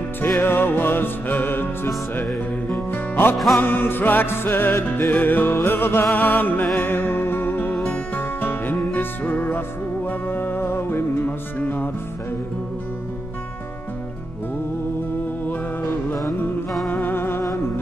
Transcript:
Tear was heard to say, our contract said deliver the mail. In this rough weather we must not fail. Oh, Ellen Van.